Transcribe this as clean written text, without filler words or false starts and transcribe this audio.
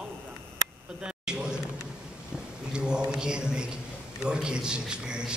All of them. But then Sure that we do all we can to make your kids' experience.